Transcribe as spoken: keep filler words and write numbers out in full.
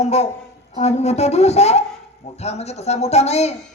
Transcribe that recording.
भाऊ. आज मोठा दिवस आहे. मोठा म्हणजे तसा मोठा नाही.